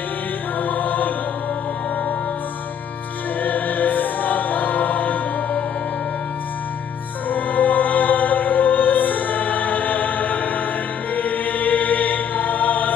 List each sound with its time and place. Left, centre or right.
0.6 s music: left
3.4 s music: left
7.2 s music: left
11.1 s choir: left